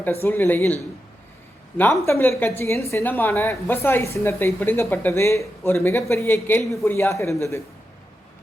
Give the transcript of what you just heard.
சூழ்நிலையில் நாம் தமிழர் கட்சியின் சின்னமான விவசாயி சின்னத்தை பிடுங்கப்பட்டது ஒரு மிகப்பெரிய கேள்விக்குறியாக இருந்தது.